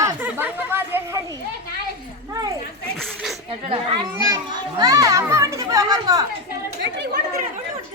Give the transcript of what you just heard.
அம்மா வண்டிக்கு போய் உட்காருங்க. வெற்றி ஓடுது.